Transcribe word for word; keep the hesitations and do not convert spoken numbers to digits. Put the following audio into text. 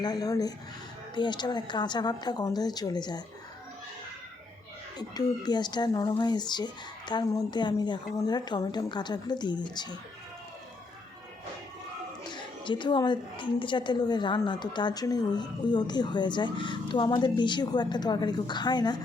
লাল হলে পেঁয়াজটা মানে কাঁচা ভাবটা গন্ধ চলে যায়। একটু পেঁয়াজটা নরম হয়ে এসছে, তার মধ্যে আমি দেখো বন্ধুরা টমেটো কাঁচাগুলো দিয়ে দিচ্ছি। যেহেতু আমাদের তিনটে চারটে লোকের রান্না, তো তার জন্যই ওই ওই ওতেই হয়ে যায়। তো আমাদের বেশি খুব একটা তরকারি কেউ খায় না।